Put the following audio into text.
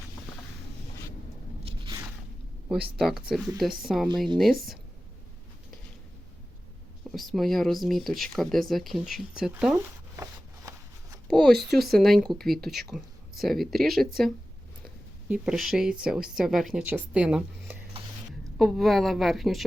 Ось так це буде самий низ. Ось моя розміточка, де закінчується там. По ось цю синеньку квіточку. Це відріжеться і пришиється ось ця верхня частина. Обвела верхню